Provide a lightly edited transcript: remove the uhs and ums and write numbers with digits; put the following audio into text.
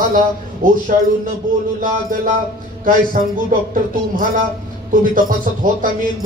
आला, ओशाळून बोलू लागला, काय सांगू डॉक्टर तुम्हाला, तुम्ही तपासत होता मेंदू.